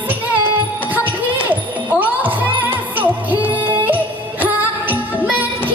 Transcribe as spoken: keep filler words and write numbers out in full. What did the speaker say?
เสน่ห์ครับพี่ โอเคสุขี หากแม่น